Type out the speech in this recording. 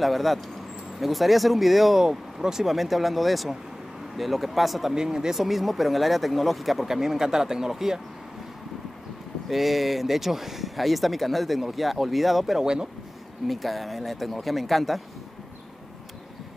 La verdad. Me gustaría hacer un video próximamente hablando de eso, de lo que pasa también, de eso mismo, pero en el área tecnológica, porque a mí me encanta la tecnología. De hecho, ahí está mi canal de tecnología olvidado, pero bueno, la tecnología me encanta.